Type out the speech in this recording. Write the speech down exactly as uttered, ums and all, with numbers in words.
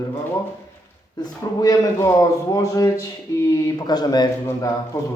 Wyrwało. Spróbujemy go złożyć i pokażemy, jak wygląda po złożeniu.